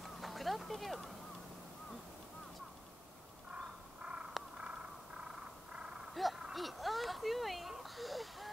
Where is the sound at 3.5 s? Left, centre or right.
Right.